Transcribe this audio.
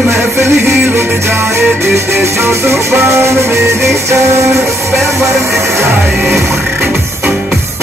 महफिल ही लुट जाए, दे दे जो जुबान मेरी जान उस पे मर मिट जाए।